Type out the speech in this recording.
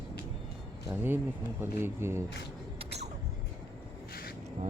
Tahimik ang paligid.